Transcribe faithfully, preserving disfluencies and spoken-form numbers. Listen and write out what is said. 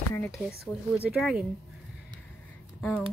Eternatus, who is a dragon. Oh.